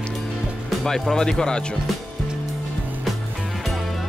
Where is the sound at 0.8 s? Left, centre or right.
Centre.